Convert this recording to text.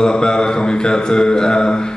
A perlek, amiket.